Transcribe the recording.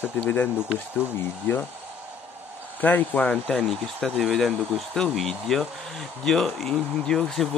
State vedendo questo video, cari quarantenni che state vedendo questo video, Dio se